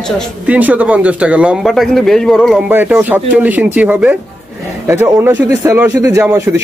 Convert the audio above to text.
350 টাকা। লম্বাটা কিন্তু বেশ বড়, লম্বা এটাও 47 ইঞ্চি হবে। এটা ওড়না সুতি, সালোয়ার সুতি, জামা সুতি।